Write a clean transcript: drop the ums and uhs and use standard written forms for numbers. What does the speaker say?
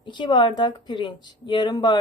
2 bardak pirinç, yarım bardak.